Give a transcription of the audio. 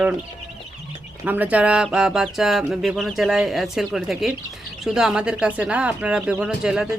কারণ আমরা যারা বাচ্চা বিভিন্ন জেলায় সেল করে থাকি, শুধু আমাদের কাছে না, আপনারা বিভিন্ন জেলাতে।